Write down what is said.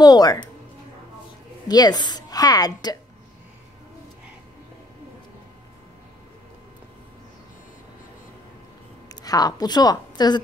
Four. Yes, head. 好，不错，这个是。